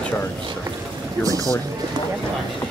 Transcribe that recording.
Charge, so you're recording? Yep.